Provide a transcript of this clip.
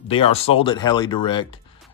They are sold at HeliDirect.